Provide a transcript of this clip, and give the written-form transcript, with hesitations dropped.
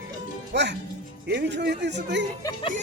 বাহ, হেবি ছবি দিছো তুই।